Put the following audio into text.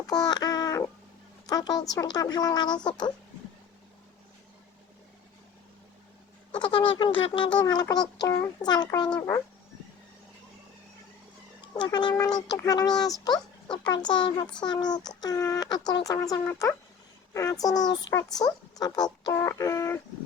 এতে তরকারির ঝোলটা ভালো লাগে খেতে। এটাকে আমি এখন ঢাকনা দিয়ে ভালো করে একটু জাল করে নেব। যখন এমন একটু ঘন হয়ে আসবে, এ পর্যায়ে হচ্ছে আমি 1 টেবিল চামচের মতো চিনি ইউজ করছি, যাতে একটু।